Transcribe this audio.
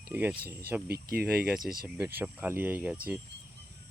ঠিক আছে, এসব বিক্রি হয়ে গেছে, এসব বেড সব খালি হয়ে গেছে।